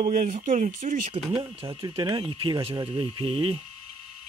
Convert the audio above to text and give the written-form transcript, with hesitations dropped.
보기에는 속도를 좀 줄이고 싶거든요. 자, 줄일 때는 EPA 가셔가지고 EPA.